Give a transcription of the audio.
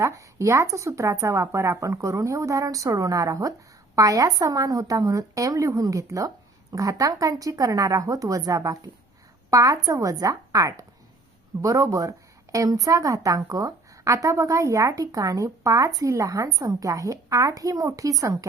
याच सूत्राचा वापर आपण करून हे उदाहरण सोडवणार आहोत. पाया समान होता म्हणून एम लिहून घेतलं. घातांकांची करणार आहोत वजाबाकी. 5 वजा 8 बरोबर एमचा घातांक. आता बघा, या ठिकाणी 5 ही लहान संख्या आहे, 8 ही मोठी संख्या.